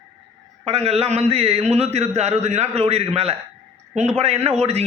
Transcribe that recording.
படங்கள்லாம் வந்து 365 நாட்கள் ஓடி இருக்கு மேலே. உங்கள் படம் என்ன ஓடிச்சிங்க?